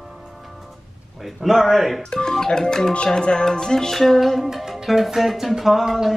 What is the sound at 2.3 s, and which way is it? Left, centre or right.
Music, centre.